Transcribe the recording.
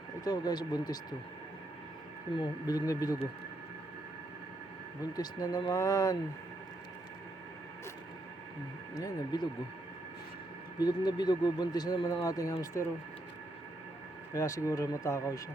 Ito guys, buntis to. Tignan mo, bilog na bilog oh. Buntis na naman. Yan, bilog oh. Bilog na bilog oh. Buntis na naman ang ating hamster oh. Kaya siguro matakaw siya.